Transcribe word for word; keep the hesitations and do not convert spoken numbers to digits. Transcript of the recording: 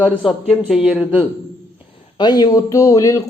സത്യം ചെയ്യരുത്. അൻ യുഅ്തു ഉലിൽ.